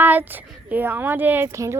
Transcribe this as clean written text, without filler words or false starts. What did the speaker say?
আজ আমাদের খেজুর।